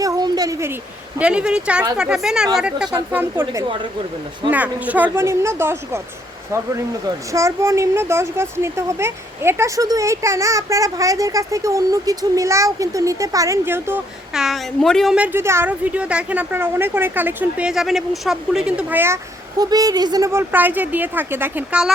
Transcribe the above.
Home delivery, delivery charge পাঠাবেন আর অর্ডারটা confirm করবেন। অর্ডার করবেন না। না, সর্বনিম্ন 10 গজ। সর্বনিম্ন 10 গজ। সর্বনিম্ন 10 গজ নিতে হবে। এটা শুধু এইটা না, আপনারা ভাইয়াদের কাছ থেকে অন্য কিছু মিলাও কিন্তু নিতে পারেন। যেহেতু মরিয়মের যদি আরও ভিডিও দেখেন, আপনারা অনেক অনেক কালেকশন পেয়ে যাবেন এবং সবগুলোই কিন্তু ভাইয়া খুবই রিজনেবল প্রাইসে দিয়ে থাকে। দেখেন কালার।